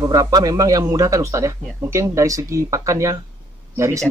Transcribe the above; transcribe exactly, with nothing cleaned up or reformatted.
Beberapa memang yang memudahkan Ustadz ya. Ya. Mungkin dari segi pakan ya nyari.